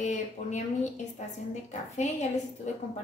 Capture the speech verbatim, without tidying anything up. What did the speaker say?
Eh, ponía mi estación de café, ya les estuve compartiendo.